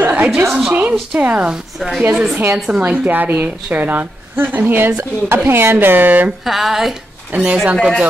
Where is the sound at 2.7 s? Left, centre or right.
Right.